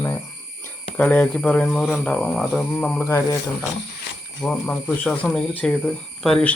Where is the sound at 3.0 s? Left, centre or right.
Left.